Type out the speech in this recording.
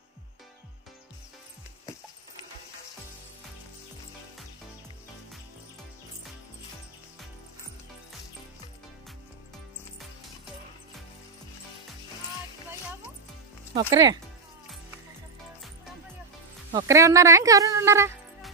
ఒక్కరే ఉన్నారా ఇంకెవరైనా ఉన్నారా?